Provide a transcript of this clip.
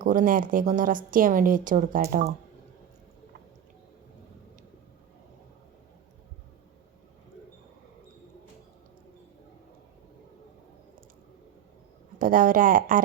നേരത്തേക്കൊന്ന് rest ചെയ്യാൻ വേണ്ടി വെച്ച് കൊടുക്കാം കേട്ടോ. അപ്പോൾ ഇതാ ഒരു അര